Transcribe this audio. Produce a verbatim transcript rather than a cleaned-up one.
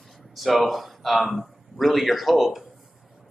So um, really your hope